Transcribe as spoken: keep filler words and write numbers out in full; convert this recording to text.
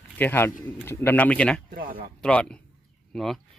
គេហៅដំណាំអីគេណា ត្រត់ ត្រត់ណោះ។